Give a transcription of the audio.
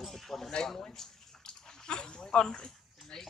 ប៉ុន។